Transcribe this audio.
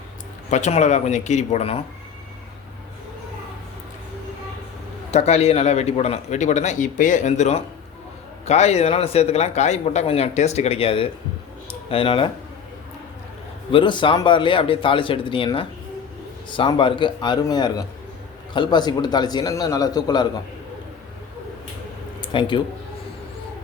பச்சை மிளகா கொஞ்சம் கீறி போடணும். தக்காளியை நல்லா வெட்டி போடணும். வெட்டி போட்டோன்னா இப்போயே வெந்துடும். காய் எதனாலும் சேர்த்துக்கலாம். காய் போட்டால் கொஞ்சம் டேஸ்ட்டு கிடைக்காது. அதனால் வெறும் சாம்பார்லேயே அப்படியே தாளித்து எடுத்துட்டிங்கன்னா சாம்பாருக்கு அருமையாக இருக்கும். கல்பாசி போட்டு தாளிச்சிங்கன்னா இன்னும் நல்லா தூக்கலாக இருக்கும். Thank you.